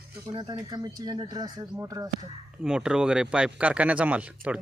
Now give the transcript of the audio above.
तर पुण्यात आणि कमीचे जनरेटर असतात, मोटर असतात. मोटर वगैरे, पाईप, कारखान्याचा माल थोडक्यात.